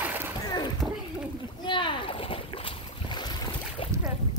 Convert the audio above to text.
Yeah.